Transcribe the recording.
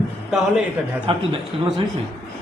তাহলে এটা ভেজাল। একটু ক্লাস হয়েছে।